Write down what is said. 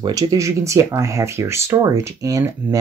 Widget. As you can see, I have here storage and